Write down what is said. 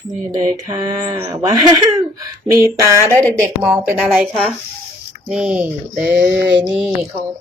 นี่เลยค่ะ ว้าว มีตาด้วยเด็กๆมองเป็นอะไรคะ นี่เลยนี่ของ